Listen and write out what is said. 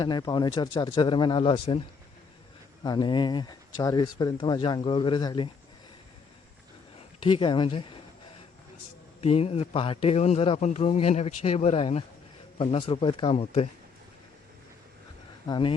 नाही, 3:45, 4च्या दरम्यान आलो असेल आणि 4:20पर्यंत माझी आंघोळ वगैरे झाली. ठीक आहे, म्हणजे 3 पहाटे येऊन जर आपण रूम घेण्यापेक्षा हे बरं आहे ना, 50 रुपयात काम होतं आहे. आणि.